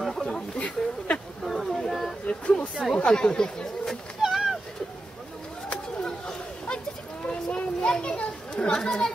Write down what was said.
雲すごかった。